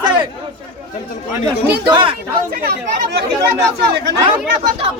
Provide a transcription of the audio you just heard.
কিন্তু উনি বলছেন আপনারা বহিরাগত, বহিরাগত।